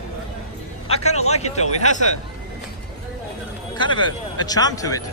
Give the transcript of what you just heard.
I kind of like it though. It has a kind of a charm to it.